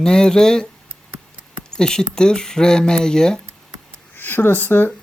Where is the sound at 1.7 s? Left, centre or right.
Centre.